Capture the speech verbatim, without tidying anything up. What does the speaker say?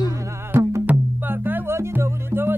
Barkai woji do.